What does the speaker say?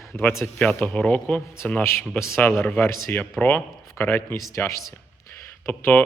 25-го року. Це наш бестселер версія Pro в каретній стяжці. Тобто